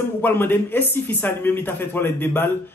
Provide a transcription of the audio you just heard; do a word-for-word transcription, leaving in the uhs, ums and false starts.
Ou pral mande m, e si fi sa li menm li ta fè twalèt de bal?